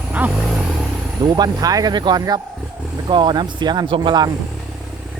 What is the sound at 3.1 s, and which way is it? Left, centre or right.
Speech, right.